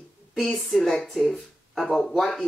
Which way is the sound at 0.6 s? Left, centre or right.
Centre.